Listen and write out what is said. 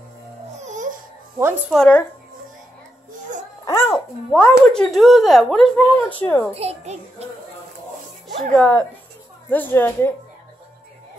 One sweater. Ow! Why would you do that? What is wrong with you? She got this jacket.